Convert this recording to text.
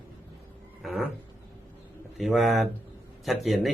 ถือว่าชัดเจนใน